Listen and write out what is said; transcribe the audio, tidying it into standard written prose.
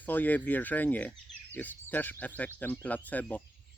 Twoje wierzenie jest też efektem placebo.